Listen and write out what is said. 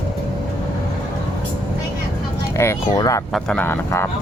แอร์โคราชพัฒนานะครับ